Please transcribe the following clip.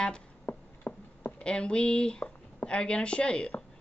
And we are going to show you.